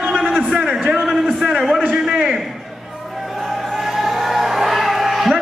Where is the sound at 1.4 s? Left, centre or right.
Centre.